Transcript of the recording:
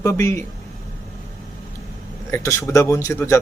একটা সুবিধাবঞ্চিত।